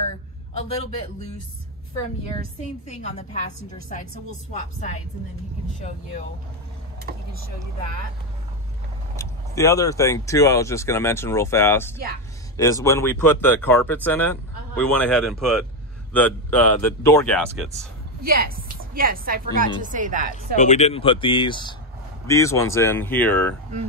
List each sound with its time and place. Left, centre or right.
2.9 s a woman's voice: left
4.5 s a woman's voice: left
9.1 s speech: centre
18.2 s a woman's voice: right
20.5 s speech: left; by 23.5 s centre